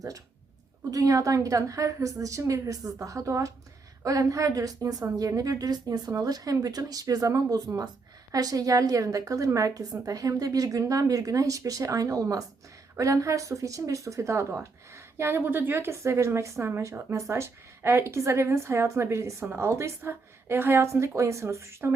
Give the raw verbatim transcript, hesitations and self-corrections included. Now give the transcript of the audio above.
Bu dünyadan giden her hırsız için bir hırsız daha doğar. Ölen her dürüst insanın yerine bir dürüst insan alır. Hem bütün hiçbir zaman bozulmaz. Her şey yerli yerinde kalır merkezinde. Hem de bir günden bir güne hiçbir şey aynı olmaz. Ölen her sufi için bir sufi daha doğar. Yani burada diyor ki size verilmek istenen mesaj, eğer ikiz aleviniz hayatına bir insanı aldıysa e, hayatındaki o insanı suçlamayın.